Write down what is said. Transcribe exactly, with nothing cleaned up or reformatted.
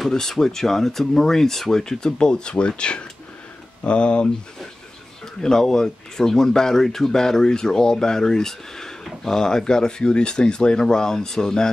Put a switch on. It's a marine switch. It's a boat switch. Um, you know, uh, for one battery, two batteries, or all batteries. Uh, I've got a few of these things laying around, so now.